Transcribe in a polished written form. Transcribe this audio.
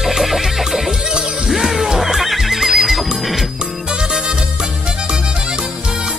¡Fierro!